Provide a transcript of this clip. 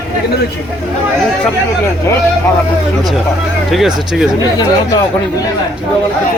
আচ্ছা, ঠিক আছে, ঠিক আছে।